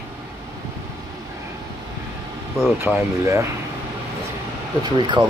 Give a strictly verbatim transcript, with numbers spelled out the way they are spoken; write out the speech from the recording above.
A little timely there. Let's recolor.